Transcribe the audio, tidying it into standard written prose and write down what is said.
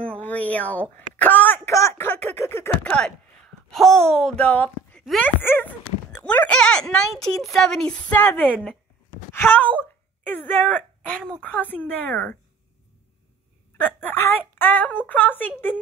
Real. Cut, cut, cut, cut, cut, cut, cut, cut. Hold up. We're at 1977. How is there Animal Crossing there? Animal Crossing did